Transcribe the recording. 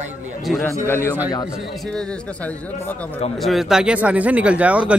जी जी, पूरे गलियों में जहाँ तक इसी वजह से इसका साइज जो है थोड़ा कम रखा है। इस वजह ताकि आसानी से निकल जाए और।